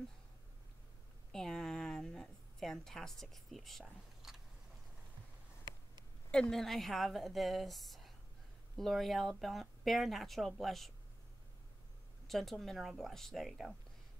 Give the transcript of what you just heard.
And Fantastic Fuchsia. And then I have this L'Oreal Bare Natural Blush, Gentle Mineral Blush. There you go.